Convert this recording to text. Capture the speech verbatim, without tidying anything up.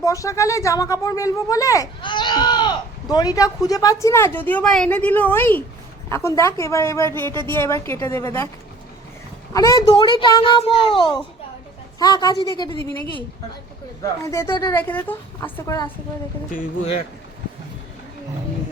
বর্ষাকালে জামা কাপড় মেলবো বলে দড়িটা খুঁজে পাচ্ছি না, যদিও বা এনে দিল ওই। এখন দেখ, এবার এবার এটা দিয়ে এবার কেটে দেবে দেখ। আরে দড়ি টাঙাবো। হ্যাঁ, কাঁচি দিয়ে কেটে দিবি নাকি? হ্যাঁ দে তো, এটা রেখে দে তো, আস্তে করে আস্তে করে রেখে দে। এক।